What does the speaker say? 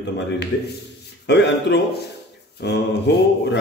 તમારી રીતે. હવે અંતરો હો.